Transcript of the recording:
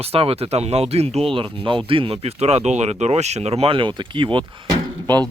Поставити там на 1 долар, на 1, на 1,5 долари дорожче, нормально отакий от.